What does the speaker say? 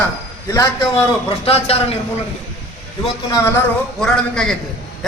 ಇಲಾಖೆವಾರು ಭ್ರಷ್ಟಾಚಾರ ನಿರ್ಮೂಲನೆಗೆ ಇವತ್ತು ನಾವೆಲ್ಲರೂ ಹೋರಾಡಬೇಕಾಗೈತಿ.